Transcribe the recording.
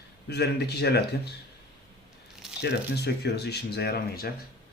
Üzerindeki jelatin. Jelatini söküyoruz. İşimize yaramayacak.